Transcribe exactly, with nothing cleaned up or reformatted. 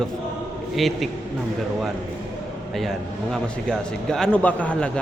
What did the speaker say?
Ethic number one. Ayan, mga masigasig. Gaano ba kahalaga?